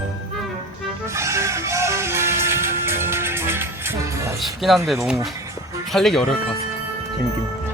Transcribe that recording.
아, 쉽긴 한데 너무 살리기 어려울 것 같아요. 재밌긴.